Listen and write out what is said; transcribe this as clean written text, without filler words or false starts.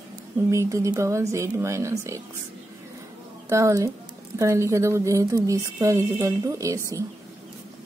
B to the power z minus x। তাহলে এখানে লিখে দেবো, যেহেতু b square is equal to ac।